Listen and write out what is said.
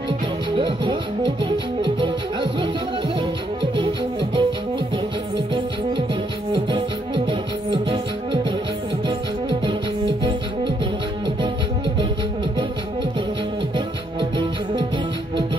(no speech)